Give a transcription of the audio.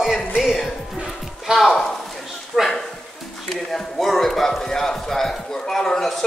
In men power and strength. She didn't have to worry about the outside world. Following her.